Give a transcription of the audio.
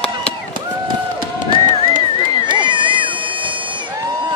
What's the history of this?